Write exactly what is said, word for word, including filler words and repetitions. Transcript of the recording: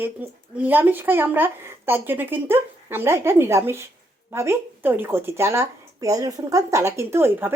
নিরামিষ খাই আমরা, তার জন্য কিন্তু আমরা এটা নিরামিষভাবে তৈরি করছি। যারা পেঁয়াজ রসুন খান তারা কিন্তু ওইভাবে।